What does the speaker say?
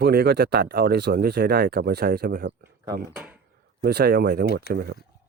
พวกนี้ก็จะตัดเอาในส่วนที่ใช้ได้กลับมาใช้ใช่ไหมครับ ครับผม ไม่ใช่เอาใหม่ทั้งหมดใช่ไหมครับ?